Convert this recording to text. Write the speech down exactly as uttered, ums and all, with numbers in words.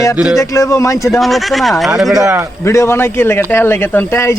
আর তুই দেখলে হইবো, মানছে দেওয়ান লাগতো না। আরে বেটা। ভিডিও বানাই কি লেগে টেহার লেগে তখন টেহাই।